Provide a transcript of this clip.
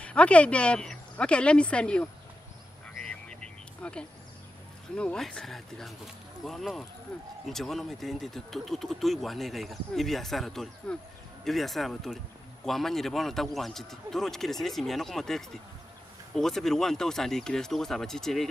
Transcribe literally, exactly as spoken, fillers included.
Okay, babe. Okay, let me send you. Okay. You know what? Karatigango bono inche bono mete ndete toigwane iga iga ebiasara tore ebiasara batore kwamanyire bono tagwancheti torochikire sine esimi yane komotext ogosabera one thousand ikire togosaba chiche iga.